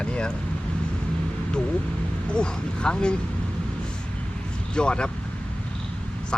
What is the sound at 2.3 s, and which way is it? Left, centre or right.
Speech, left.